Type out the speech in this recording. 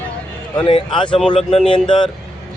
અને આ સમૂહ લગ્નની અંદર